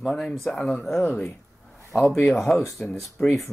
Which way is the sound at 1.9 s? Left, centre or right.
Centre.